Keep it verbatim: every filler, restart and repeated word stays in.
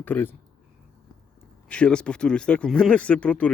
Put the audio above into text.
Туризм. Ще раз повторюсь, так, у мене все про туризм.